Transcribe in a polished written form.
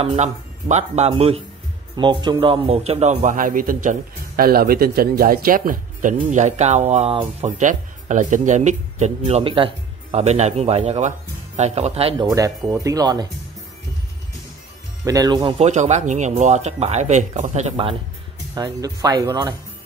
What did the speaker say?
5 bass 30, một trung đom, một chép đom và hai vi tinh chỉnh. Đây là vi tinh chỉnh giải chép này, chỉnh giải cao phần chép, hay là chỉnh giải mic, chỉnh loa mic đây. Và bên này cũng vậy nha các bác. Đây các bác thấy độ đẹp của tiếng loa này. Bên này luôn phân phối cho các bác những dòng loa chắc bãi về, các bác thấy chắc bãi này. Đây, nước phay của nó này.